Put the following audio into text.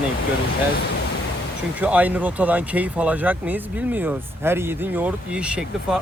Göreceğiz. Çünkü aynı rotadan keyif alacak mıyız bilmiyoruz. Her yiğidin yoğurt yiyiş şekli farklı.